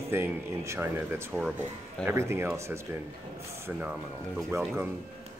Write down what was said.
Thing in China that's horrible. Everything else has been phenomenal. The welcome.